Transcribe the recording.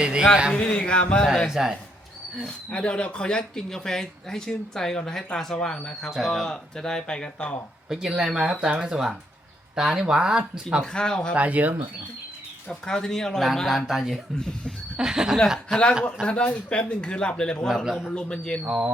ดีงาม ที่ดีงามมากเลย ใช่ใช่ อ่ะเดี๋ยวขออนุญาตกินกาแฟให้ชื่นใจก่อนนะให้ตาสว่างนะครับ ใช่ครับ ก็จะได้ไปกันต่อ ไปกินอะไรมาครับตาไม่สว่าง ตานี่หวาน กินข้าวครับ ตาเยิ้มอะ กับข้าวที่นี่อร่อยมาก ร้านตาเยิ้ม นี่แหละถ้าได้อีกแป๊บหนึ่งคือหลับเลยเลยเพราะว่า หลับแล้ว ลมมันเย็น อ๋อ